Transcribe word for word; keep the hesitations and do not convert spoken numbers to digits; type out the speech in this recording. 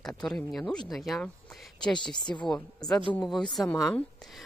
Которые мне нужно, я чаще всего задумываю сама.